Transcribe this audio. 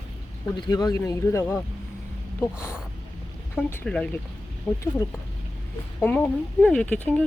우리 대박이는 이러다가 또 확 펀치를 날리고. 어쩌 그럴까? 엄마가 맨날 이렇게 챙겨.